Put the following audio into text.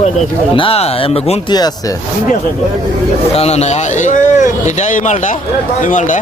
না, এমনি গুনতি আছে। না না না, এটা এই মালটা, এই মালটা।